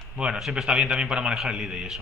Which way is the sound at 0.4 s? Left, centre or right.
Centre.